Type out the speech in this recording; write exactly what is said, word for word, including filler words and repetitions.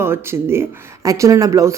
వచ్చింది. యాక్చువల్గా నా బ్లౌజ్.